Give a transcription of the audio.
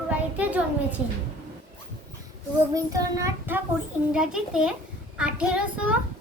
বাড়িতে জন্মেছেন। রবীন্দ্রনাথ ঠাকুর ইংরাজিতে 1800।